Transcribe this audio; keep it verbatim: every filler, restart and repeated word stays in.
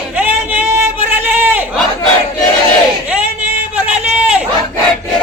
ಏನೇ ಬರಲಿ, ಏನೇ ಬರಲಿ.